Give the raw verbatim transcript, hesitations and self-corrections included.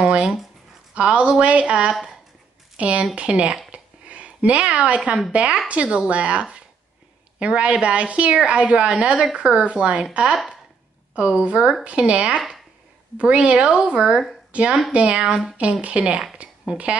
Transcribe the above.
Going all the way up and connect. Now I come back to the left, and right about here I draw another curved line up, over, connect, bring it over, jump down, and connect. Okay?